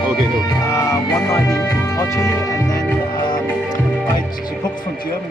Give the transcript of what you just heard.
Okay. One night in Kochi, and then I booked from Germany.